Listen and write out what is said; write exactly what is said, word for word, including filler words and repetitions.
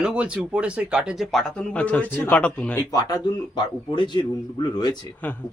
বলছি, উপরে সেই কাঠের যে পাটাতনগুলো রয়েছে আচ্ছা আচ্ছা এই পাটাতন, হ্যাঁ। না, এই পাটাতন পা- উপরে যে রুমগুলো রয়েছে। হ্যাঁ, হ্যাঁ।